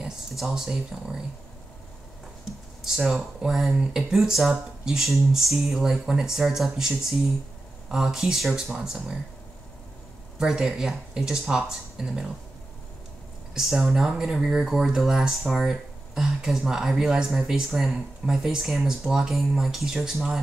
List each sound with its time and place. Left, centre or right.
0.0 s a sound: centre
2.8 s speech: centre
10.4 s speech: centre
13.6 s speech: centre